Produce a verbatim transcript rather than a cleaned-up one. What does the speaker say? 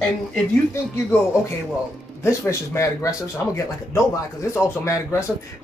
And if you think you go, okay, well, this fish is mad aggressive, so I'm gonna get like a Dovii because it's also mad aggressive.